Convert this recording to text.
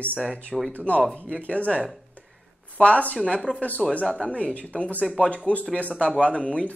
7, 8, 9. E aqui é 0. Fácil, né, professor? Exatamente. Então você pode construir essa tabuada muito